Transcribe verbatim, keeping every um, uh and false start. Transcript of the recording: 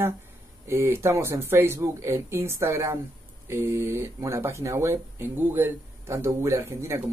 Eh, estamos en Facebook, en Instagram, eh, bueno, la página web, en Google, tanto Google Argentina como